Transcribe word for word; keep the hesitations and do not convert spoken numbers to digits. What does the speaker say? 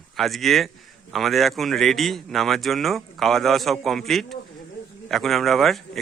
আজকে আমাদের এখন রেডি নামার জন্য, খাওয়া দাওয়া সব কমপ্লিট। এখন আমরা আবার।